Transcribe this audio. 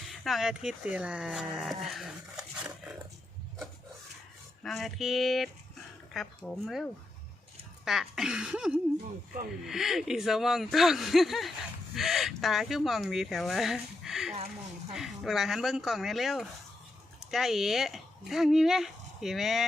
น้องอาทิตย์เตลา น้องอาทิตย์ ครับผมเร็ว ตะ อีสมองกล้อง ตาคือมองดีแถวว่า ตามองครับ เวลาหันเบิ้งกล่องเนี่ยเร็ว จ้าเอ๋ทางนี้แม่เอ๋แม่